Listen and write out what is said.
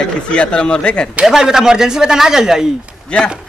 किसी यात्रा मर दे कर। ए भाई बेटा इमरजेंसी में तो ना चल जाई। जा।